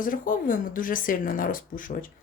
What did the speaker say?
Розраховуємо дуже сильно на розпушувач.